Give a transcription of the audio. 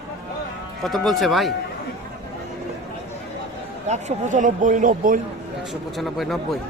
কত বলছে ভাই? 195, 90। 195, 90।